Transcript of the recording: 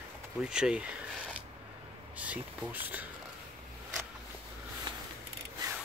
Reach a seat post.